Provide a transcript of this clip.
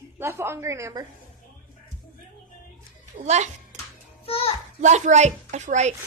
Left foot on green, Amber. Left. Foot. Left, right, left, right.